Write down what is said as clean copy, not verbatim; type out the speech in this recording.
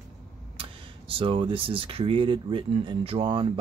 So this is created, written, and drawn